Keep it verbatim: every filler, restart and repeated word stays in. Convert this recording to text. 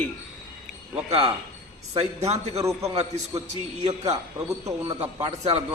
ఒక సైద్ధాంతిక రూపంగా తీసుకొచ్చి ఈ యొక్క ప్రభుత్వ ఉన్నత పాఠశాల ద్వారా.